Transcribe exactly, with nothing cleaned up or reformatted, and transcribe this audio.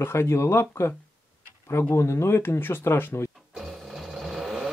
Проходила лапка, прогоны, но это ничего страшного.